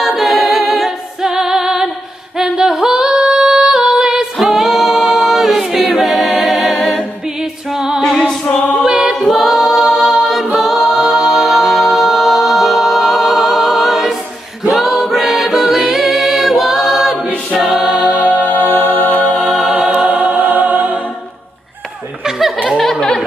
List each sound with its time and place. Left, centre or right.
0.0 s a capella: centre
2.4 s female singing: centre
4.4 s choir: centre
6.0 s a capella: centre
7.3 s music: centre
8.0 s music: centre
8.8 s a capella: centre
9.2 s a capella: centre
14.9 s music: centre
15.9 s a capella: centre
18.0 s music: left
19.9 s music: right
22.8 s chuckle: centre